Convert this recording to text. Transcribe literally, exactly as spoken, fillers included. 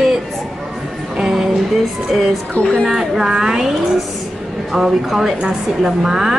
And this is coconut rice, or we call it nasi lemak.